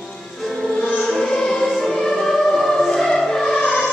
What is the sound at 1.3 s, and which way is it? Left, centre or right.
Music, centre.